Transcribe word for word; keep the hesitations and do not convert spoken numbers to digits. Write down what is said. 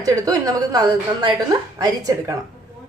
അരച്ചെടുത്തു. ഇനി നമുക്ക് നന്നായിട്ടൊന്ന് അരിച്ചെടുക്കണം.